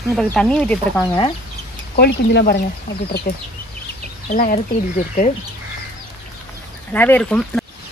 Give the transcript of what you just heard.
இங்கே பாருங்க, தண்ணி விட்டுட்டு இருக்காங்க. கோழி குஞ்சுலாம் பாருங்க விட்டுட்டு இருக்கு, எல்லாம் இற தேடிட்டு இருக்கு. நல்லாவே இருக்கும்.